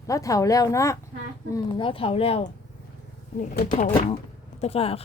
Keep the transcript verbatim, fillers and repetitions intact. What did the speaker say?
เราเฒ่าแล้วเนาะอืมเราเฒ่าแล้ว นี่ก็เฒ่า ตะกร้า。